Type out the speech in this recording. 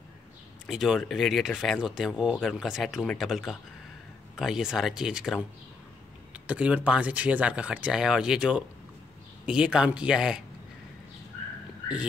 ये जो radiator fans होते हैं वो अगर उनका सेट लूँ मैं डबल का ये सारा चेंज कराऊँ तो तकरीबन 5 से 6 हज़ार का ख़र्चा है। और ये जो ये काम किया है।